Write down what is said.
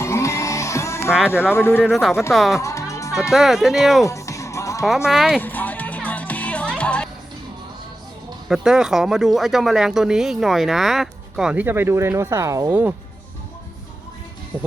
มาเดี๋ยวเราไปดูไดโนเสาร์กันต่อ พัตเตอร์เจนิว ขอไหม พัตเตอร์ขอมาดูไอ้เจ้าแมลงตัวนี้อีกหน่อยนะ ก่อนที่จะไปดูไดโนเสาร์